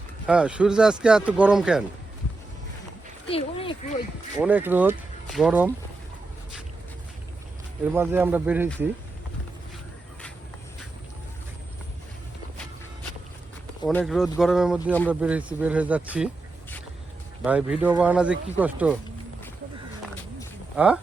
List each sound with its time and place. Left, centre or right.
0.3 s speech: centre
3.2 s speech: centre
4.4 s speech: centre
7.9 s speech: centre
13.8 s speech: centre
17.4 s speech: centre
20.7 s speech: centre